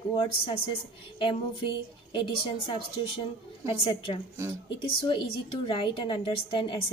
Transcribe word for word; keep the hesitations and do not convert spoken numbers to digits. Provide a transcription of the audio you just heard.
Words such as M O V, addition, substitution, et cetera. It is so easy to write and understand.